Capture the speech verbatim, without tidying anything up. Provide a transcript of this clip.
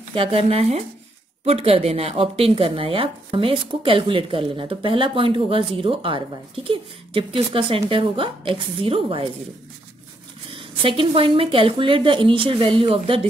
क्या करना है, पुट कर देना है, ऑब्टेन करना है या हमें इसको कैलकुलेट कर लेना है। तो पहला पॉइंट होगा zero R Y, ठीक है, जबकि उसका सेंटर होगा x zero y zero. Second point में calculate the initial value of the।